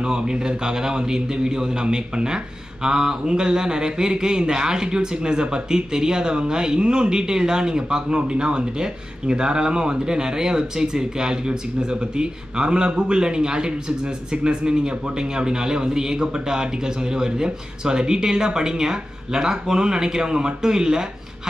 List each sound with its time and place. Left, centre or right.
0.0 s speech: right